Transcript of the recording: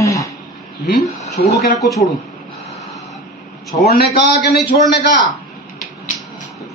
छोड़ू क्या को छोड़ू? छोड़ने का कि नहीं छोड़ने का?